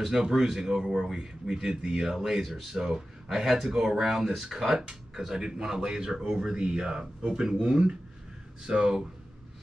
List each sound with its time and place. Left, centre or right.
0.0 s a man's voice: centre